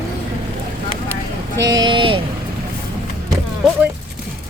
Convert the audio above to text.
โอเค โอ้ย